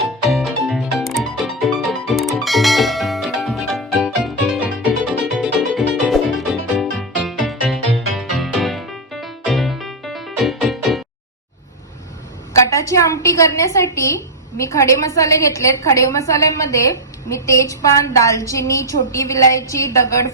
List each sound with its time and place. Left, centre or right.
0.0 s music: centre
12.6 s a sound: centre
14.6 s a woman's voice: centre